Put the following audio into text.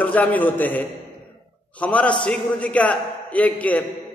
अंतर्यामी होते हैं। हमारा श्री गुरु जी का एक।